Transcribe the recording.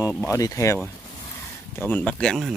Bỏ đi theo rồi. Chỗ mình bắt rắn.